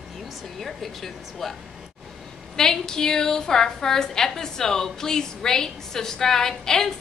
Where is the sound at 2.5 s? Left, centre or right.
Centre.